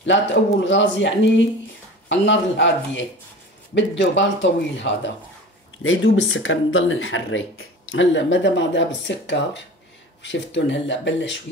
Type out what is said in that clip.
لا تقووا الغاز يعني على النار الهادية، بده بال طويل هذا ليدوب السكر، نضل نحرك. هلا مدى ما داب السكر وشفتن هلا بلشوا.